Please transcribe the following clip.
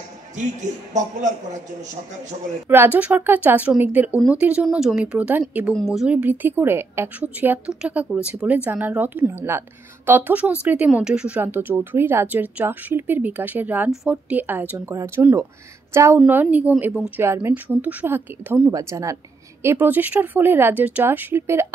টিকে পপুলার করার জন্য সকলের। রাজ্য সরকার চা শ্রমিকদের উন্নতির জন্য জমি প্রদান এবং মজুরি বৃদ্ধি করে 176 টাকা করেছে বলে জানান রতনলাল নাথ। তথ্য সংস্কৃতি মন্ত্রী সুশান্ত চৌধুরী রাজ্যের চা শিল্পের বিকাশে run for tea আয়োজন করার জন্য চা উন্নয়ন নিগম এবং চেয়ারম্যান সন্তোষ সাহাকে ধন্যবাদ জানান। এই প্রচেষ্টার ফলে রাজ্যের চা শিল্পের